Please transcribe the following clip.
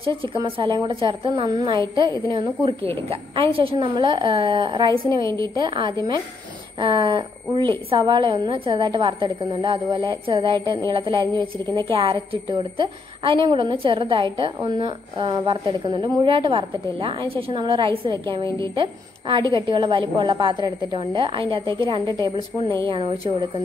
Chicken മസാലയും കൂടെ ചേർത്ത് നന്നായിട്ട് ഇതിനെ ഒന്ന് കുറുക്കിയെടുക്കുക. അതിനുശേഷം നമ്മൾ റൈസിന് വേണ്ടിയിട്ട് ആദ്യമേ ഉള്ളി സവാള ഒന്ന് ചെറുതായിട്ട് വറുത്തെടുക്കുന്നുണ്ട്. അതുപോലെ ചെറുതായിട്ട് നീളത്തിൽ അരിഞ്ഞു വെച്ചിരിക്കുന്ന ക്യാരറ്റ് ഇട്ട് കൊടുത്ത് അതിനെയും കൂടെ ഒന്ന് ചെറുതായിട്ട് ഒന്ന് വറുത്തെടുക്കുന്നുണ്ട്. മുഴുവനായിട്ട് വറുത്തിട്ടില്ല. അതിനുശേഷം നമ്മൾ റൈസ് വെക്കാൻ വേണ്ടിയിട്ട് അടികട്ടിയുള്ള വലിപ്പമുള്ള പാത്രം എടുത്തിട്ടുണ്ട്. അതിന്റെ അകത്തേക്ക് 2 ടേബിൾ സ്പൂൺ നെയ്യാണ് ഒഴിച്ചു കൊടുക്കുന്നത്.